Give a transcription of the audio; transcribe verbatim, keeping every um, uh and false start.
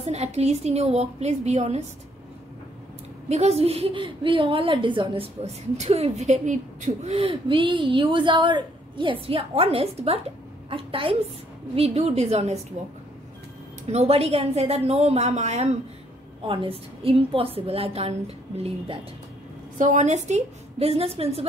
At least in your workplace, be honest. Because we, we all are dishonest person, to be very true. We use our, yes, we are honest, but at times we do dishonest work. Nobody can say that, no ma'am, I am honest. Impossible. I can't believe that. So honesty, business principle.